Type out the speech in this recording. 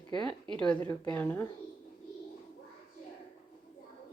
20 രൂപയാണ്.